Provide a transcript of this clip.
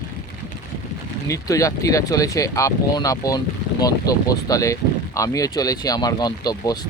নিত্যযাত্রীরা চলেছে আপন আপন গন্তব্যস্থলে, আমিও চলেছি আমার গন্তব্যস্থলে।